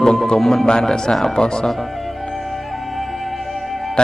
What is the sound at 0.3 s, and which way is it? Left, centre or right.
A man's voice, centre.